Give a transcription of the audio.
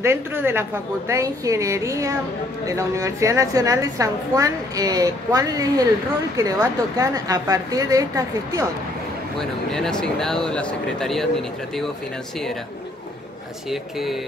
Dentro de la Facultad de Ingeniería de la Universidad Nacional de San Juan, ¿cuál es el rol que le va a tocar a partir de esta gestión? Bueno, me han asignado la Secretaría Administrativo Financiera, así es que